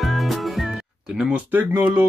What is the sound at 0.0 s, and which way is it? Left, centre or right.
Music, centre.